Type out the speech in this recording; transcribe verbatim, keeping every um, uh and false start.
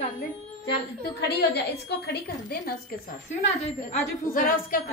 चल, तू खड़ी हो जा, इसको खड़ी कर दे ना उसके साथ। सुन, आ जाओ इधर, आ जाओ। जरा उसका।